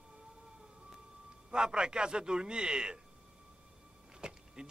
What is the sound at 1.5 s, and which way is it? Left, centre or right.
Speech, right.